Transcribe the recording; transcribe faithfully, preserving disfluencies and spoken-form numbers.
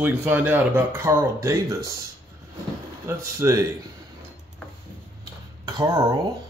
We can find out about Carl Davis. Let's see. Carl.